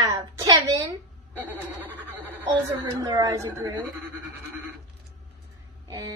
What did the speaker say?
Have Kevin, also from the Rise of Gru.